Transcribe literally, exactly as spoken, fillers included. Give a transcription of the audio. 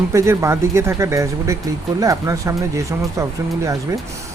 পেজের বাঁ দিকে থাকা ড্যাশবোর্ডে ক্লিক করলে আপনার সামনে যে সমস্ত অপশনগুলি আসবে।